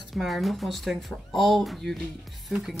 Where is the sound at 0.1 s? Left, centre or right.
Centre.